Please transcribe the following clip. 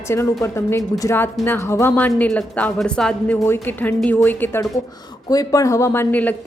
Channel ઉપર તમને ગુજરાતના હવામાનને લગતા, વરસાદને હોય કે ઠંડી હોય કે તડકો, કોઈ પણ હવામાનને લગતી.